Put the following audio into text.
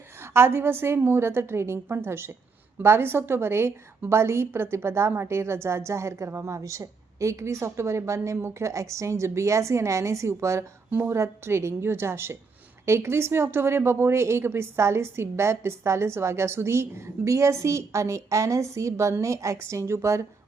આ દિવસે મુહૂર્ત ટ્રેડિંગ પણ થશે. 22 ઓક્ટોબરે બલિ પ્રતિપદા માટે રજા જાહેર કરવામાં આવી છે. 21 ઓક્ટોબરે બંને મુખ્ય એક્સચેન્જ બીએસઈ અને એનએસઈ ઉપર મુહૂર્ત ટ્રેડિંગ યોજાશે. 21મી ઓક્ટોબરે બપોરે 1:45થી 2:45 વાગ્યા સુધી બીએસઈ અને એનએસઈ બંને એક્સચેન્જ ઉપર.